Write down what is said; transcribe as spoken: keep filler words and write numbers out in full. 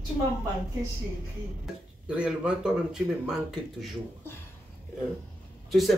Tu m'as manqué, chérie. Réellement, toi-même, tu me manques toujours. Hein? Tu sais.